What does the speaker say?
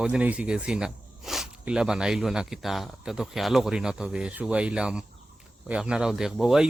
ওদিন হয়েছি গেছি না, কিলা বানাইলো না কিতা, তা তো খেয়ালও করি না। তবে শুয়াইলাম ওই আপনারাও দেখবো। ওই।